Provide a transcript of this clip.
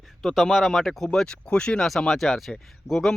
તો તમારા માટે ખૂબ જ ખુશીના સમાચાર છે. ઘોઘંબા.